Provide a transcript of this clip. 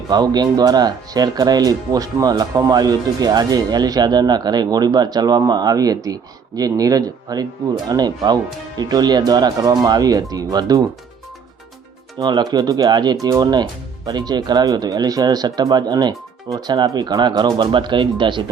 ભાઉ gang દ્વારા share કરાયેલી પોસ્ટમાં લખવામાં આવ્યું હતું કે આજે એલ્વિશ યાદવના ઘરે ગોળીબાર ચલાવવામાં આવી હતી, જે નીરજ ફરીદપુર અને ભાઉ ટિટોલિયા દ્વારા કરવામાં આવી હતી. વધુ લખ્યું હતું કે આજે તેઓને પરિચય કરાવ્યો હતો. એલ્વિશ યાદવ સટ્ટાબાજ અને પ્રોત્સાહન આપી ઘણા ઘરો બરબાદ કરી દીધા છે.